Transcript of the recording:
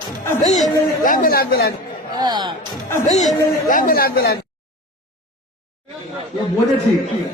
এই লাগবে লাগবে লাগবে, এই লাগবে লাগবে লাগবে। ও বোঝে ঠিক।